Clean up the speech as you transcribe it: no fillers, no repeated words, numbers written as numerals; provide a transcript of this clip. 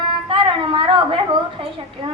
કારણે મારો અભ્યાસ બહુ થઈ શક્યો.